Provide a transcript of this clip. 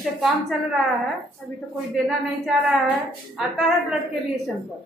काम चल रहा है, अभी तो कोई देना नहीं चाह रहा है। आता है ब्लड के लिए संपर्क।